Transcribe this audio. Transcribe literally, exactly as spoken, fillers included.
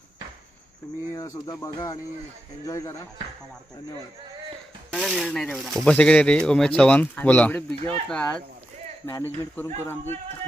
तुम्ही अ, सुद्धा बघा आणि एन्जॉय करा. धन्यवाद. मला वेळ नाही तेवढा. उपसेक्रेटरी उमेश चव्हाण, बोला. एवढे बिझी होत ना आज, मॅनेजमेंट करून करून आमची.